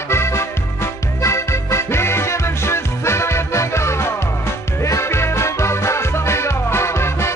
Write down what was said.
Idziemy wszyscy na jednego i pijemy do dna samego.